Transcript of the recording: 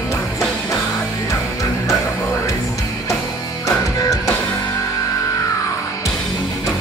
(no speech)